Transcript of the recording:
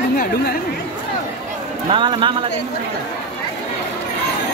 ढुङ्गा ढुङ्गा मामालाई मामालाई।